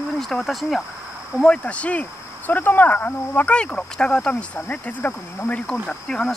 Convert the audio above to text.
ふうにして私には思えたし、それと若い頃北川民次さんね、哲学にのめり込んだっていう話。